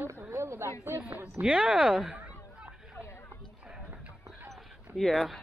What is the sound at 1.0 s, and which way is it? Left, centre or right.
Speech, right.